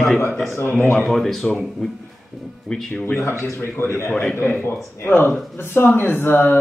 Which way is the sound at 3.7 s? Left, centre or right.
Left.